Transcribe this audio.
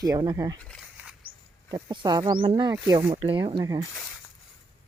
ขียวนะคะ แต่ภาษาว่ามันน่าเกี่ยวหมดแล้วนะคะ